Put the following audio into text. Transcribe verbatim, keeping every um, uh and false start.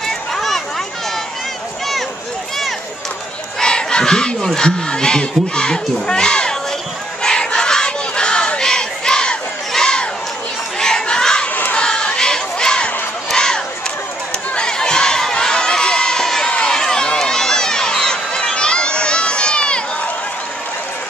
Oh, I like that. A three-yard gain for Corbin Victor.